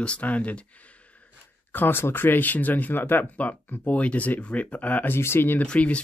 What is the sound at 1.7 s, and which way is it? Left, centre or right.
Speech, left.